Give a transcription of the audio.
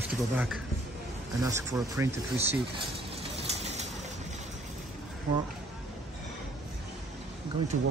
To go back and ask for a printed receipt. Well, I'm going to walk.